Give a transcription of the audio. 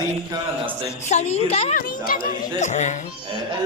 Salinka, następnie Salinka, Salinka, dalej.